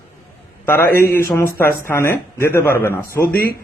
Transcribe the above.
তারা এই সমস্ত স্থানে যেতে পারবে না। সৌদি